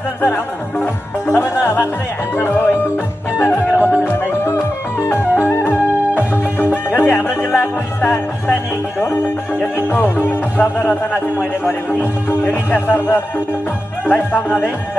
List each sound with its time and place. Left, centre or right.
0.2 s speech: left
1.3 s speech: left
3.3 s music: left
9.6 s speech: left